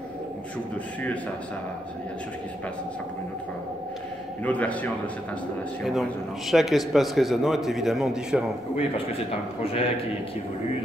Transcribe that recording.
On souffle dessus et il y a des choses qui se passent. Ça sera pour une autre version de cette installation. Et donc, résonante. Chaque espace résonnant est évidemment différent. Oui, parce que c'est un projet qui évolue.